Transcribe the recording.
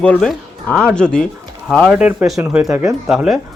বলবে। আর যদি হার্টের পেশেন্ট হয়ে থাকেন তাহলে